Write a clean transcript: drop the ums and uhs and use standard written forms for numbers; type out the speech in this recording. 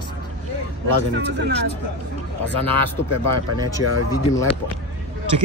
Laganica pričica. Pa za nastupe, baje, pa neću, ja vidim lepo.